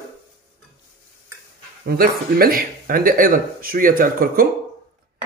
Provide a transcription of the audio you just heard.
نضيف الملح، عندي أيضا شوية تاع الكركم.